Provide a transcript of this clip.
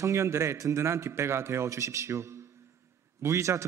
청년들의 든든한 뒷배가 되어 주십시오. 무이자.